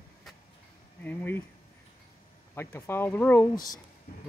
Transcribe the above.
And we like to follow the rules.